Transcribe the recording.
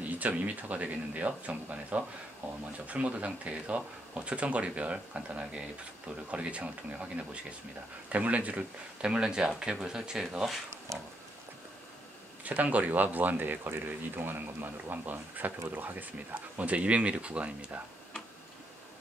2.2m가 되겠는데요. 전 구간에서 먼저 full mode 상태에서 초점거리별 간단하게 속도를 거리계 창을 통해 확인해 보시겠습니다. 대물렌즈 앞캡을 설치해서 최단거리와 무한대의 거리를 이동하는 것만으로 한번 살펴보도록 하겠습니다. 먼저 200mm 구간입니다.